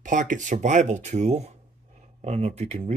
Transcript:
Pocket survival tool. I don't know if you can read.